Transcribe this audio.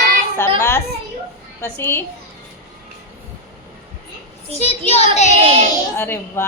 શાબાશ. પછી? 77. અરે વાહ.